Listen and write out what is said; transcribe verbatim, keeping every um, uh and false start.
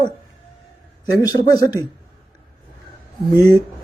त्या वीस रुपयासाठी मी.